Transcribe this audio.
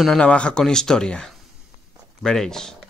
Una navaja con historia. Veréis.